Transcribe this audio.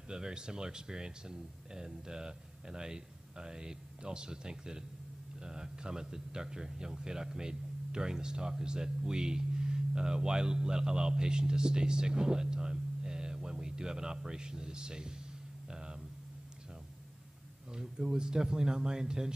A very similar experience, and I also think that comment that Dr. Young-Fedok made during this talk is that we why allow a patient to stay sick all that time when we do have an operation that is safe? So. It was definitely not my intention.